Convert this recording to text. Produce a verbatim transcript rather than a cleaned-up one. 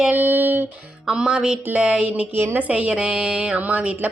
அம்மா வீட்டில் இன்றைக்கி என்ன செய்கிறேன்? அம்மா வீட்டில்.